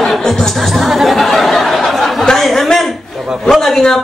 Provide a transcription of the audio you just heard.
Tos, tos, tos. Tanya, "Emen, lo lagi ngapain?"